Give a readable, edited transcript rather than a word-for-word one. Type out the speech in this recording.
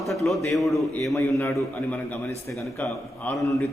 అంతట్లో దేవుడు ఏమై ఉన్నాడు అని మనం గమనిస్తే కనుక 6 నుండి